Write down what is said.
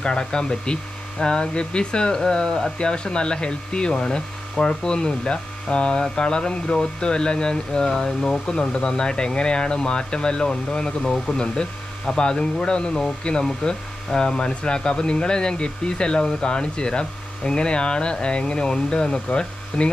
കടക്കാൻ പറ്റി. ഗപ്പീസ് അത്യാവശ്യം നല്ല ഹെൽത്തിയുമാണ്, കുഴപ്പമൊന്നുമില്ല. കളറും ഗ്രോത്തും എല്ലാം ഞാൻ നോക്കുന്നുണ്ട് നന്നായിട്ട്, എങ്ങനെയാണ് മാറ്റം വല്ലതും ഉണ്ടോ എന്നൊക്കെ നോക്കുന്നുണ്ട്. അപ്പോൾ അതും കൂടെ ഒന്ന് നോക്കി നമുക്ക് മനസ്സിലാക്കാം. അപ്പോൾ നിങ്ങളെ ഞാൻ ഗപ്പീസ് എല്ലാം ഒന്ന് കാണിച്ചു തരാം, എങ്ങനെയാണ് എങ്ങനെ ഉണ്ട് എന്നൊക്കെ. അപ്പോൾ നിങ്ങൾ